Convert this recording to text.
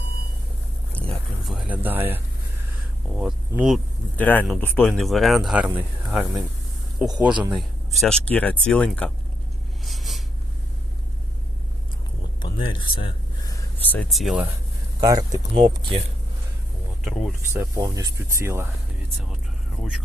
Як він виглядає. От. Ну, реально достойний варіант, гарний, гарний, ухожений, вся шкіра ціленька. От панель, все ціле. Карти, кнопки, от, руль, все повністю ціле. Дивіться, от ручка.